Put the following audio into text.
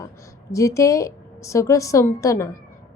जिथे सगळं संपतं ना.